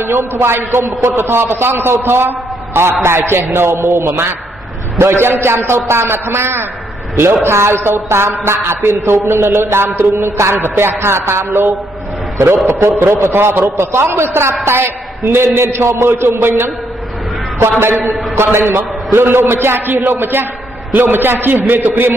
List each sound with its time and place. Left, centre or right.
0.0 s a man's voice: right
5.0 s a man's voice: right
5.7 s a sound: right
12.6 s a man's voice: right
17.6 s a sound: right
18.3 s a man's voice: right
18.7 s a man's voice: right